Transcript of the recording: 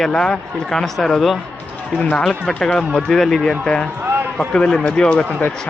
ಎಲ್ಲ ಇಲ್ಲಿ ಕಾಣಿಸ್ತಾ ಇರೋದು ಇದು 4 ಬೆಟ್ಟಗಳ ಮಧ್ಯದಲ್ಲಿ ಇದೆಯಂತೆ. ಪಕ್ಕದಲ್ಲಿ ನದಿ ಹೋಗುತ್ತಂತೆ.